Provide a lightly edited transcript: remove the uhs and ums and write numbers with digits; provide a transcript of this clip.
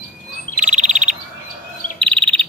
(no speech)